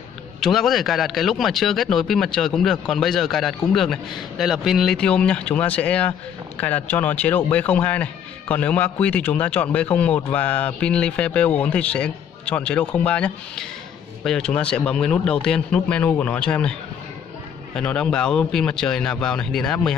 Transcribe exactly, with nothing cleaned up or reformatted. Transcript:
Chúng ta có thể cài đặt cái lúc mà chưa kết nối pin mặt trời cũng được, còn bây giờ cài đặt cũng được này. Đây là pin lithium nhá, chúng ta sẽ cài đặt cho nó chế độ B không hai này. Còn nếu mà ắc quy thì chúng ta chọn B không một và pin LiFePO bốn thì sẽ chọn chế độ không ba nhé. Bây giờ chúng ta sẽ bấm cái nút đầu tiên, nút menu của nó cho em này. Đấy, nó đang báo pin mặt trời nạp vào này, điện áp mười hai.